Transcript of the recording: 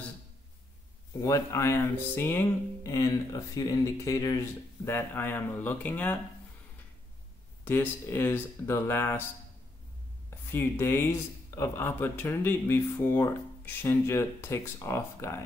What I am seeing and a few indicators that I am looking at, this is the last few days of opportunity before Shinja takes off, guys.